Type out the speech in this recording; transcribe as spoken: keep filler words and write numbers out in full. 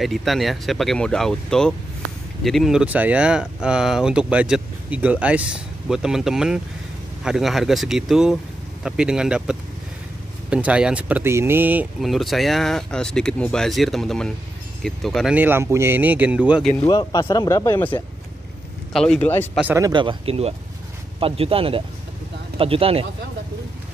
Editan ya, saya pakai mode auto. Jadi menurut saya uh, untuk budget Eagle Eyes buat temen-temen dengan harga segitu, tapi dengan dapet pencahayaan seperti ini, menurut saya uh, sedikit mubazir teman-teman gitu. Karena ini lampunya ini Gen dua, Gen dua pasaran berapa ya Mas ya? Kalau Eagle Eyes pasarannya berapa Gen dua? empat jutaan ada? empat jutaan ya?